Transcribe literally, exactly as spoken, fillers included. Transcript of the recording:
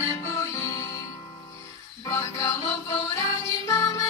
Nebojí. Bakalovou rádi máme.